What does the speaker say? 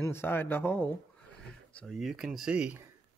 Inside the hole, so you can see.